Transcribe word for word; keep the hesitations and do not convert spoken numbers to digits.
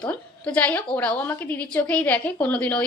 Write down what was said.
তো যাই হোক, ওরাও আমাকে দিদির চোখেই দেখে, কোনোদিন ওই।